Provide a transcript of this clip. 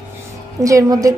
যে এর মধ্যে।